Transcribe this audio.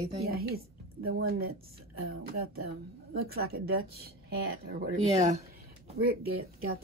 Yeah, he's the one that's got the, looks like a Dutch hat or whatever. Yeah. Rick got.